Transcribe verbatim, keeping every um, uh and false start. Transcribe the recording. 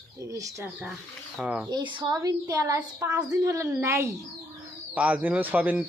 তিরিশ টাকা। হ্যাঁ। এই সয়াবিন তেল আজ পাঁচ দিন হলো নাই। পাঁচ দিন হলো সয়াবিন।